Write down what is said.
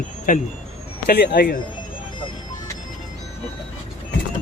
चलिए चलिए आइए।